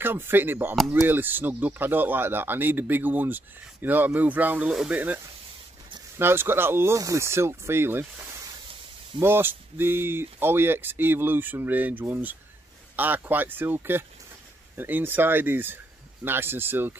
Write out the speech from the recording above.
Can fit in it, but I'm really snugged up. I don't like that. I need the bigger ones, you know, to move around a little bit in it. Now it's got that lovely silk feeling. Most the OEX Evolution range ones are quite silky, and inside is nice and silky.